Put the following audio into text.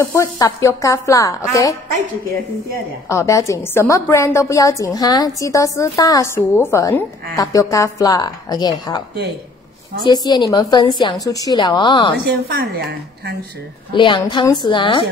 Put tapioca flour，OK。袋子给它丢掉了。哦，不要紧，什么 brand 都不要紧哈，记得是大薯粉 tapioca flour，OK，好。对。谢谢你们分享出去了哦。我们先放2汤匙。 2汤匙啊。